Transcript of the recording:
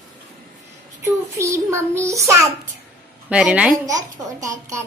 Sufi mummy sat. Very nice.